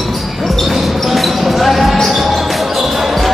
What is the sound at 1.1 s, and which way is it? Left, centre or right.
Basketball bounce, centre.